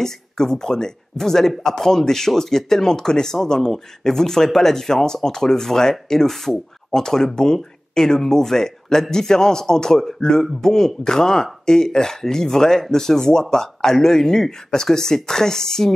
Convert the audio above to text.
Risque que vous prenez. Vous allez apprendre des choses, il y a tellement de connaissances dans le monde, mais vous ne ferez pas la différence entre le vrai et le faux, entre le bon et le mauvais. La différence entre le bon grain et l'ivraie ne se voit pas à l'œil nu parce que c'est très similaire.